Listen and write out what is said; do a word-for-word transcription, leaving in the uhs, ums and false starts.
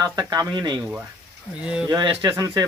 आज तक काम ही नहीं हुआ। ये ये स्टेशन से।